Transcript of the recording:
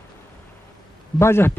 Vallas.